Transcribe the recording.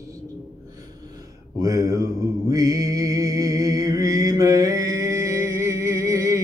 Will we remain?